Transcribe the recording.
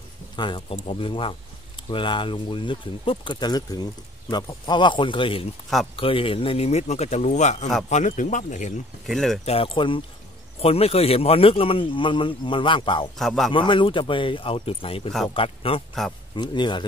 ใช่ครับผมนึกว่า เวลาลุงบุญนึกถึงปุ๊บก็จะนึกถึงแบบเพราะว่าคนเคยเห็น ครับ เคยเห็นในนิมิตมันก็จะรู้ว่า ครับ พอนึกถึงปั๊บเนี่ยเห็น เห็นเลย แต่คนไม่เคยเห็นพอนึกแล้วมันว่างเปล่า ครับว่างเปล่า มันไม่รู้จะไปเอาจุดไหนเป็น ครับ โฟกัสเนาะ ครับ นี่แหละ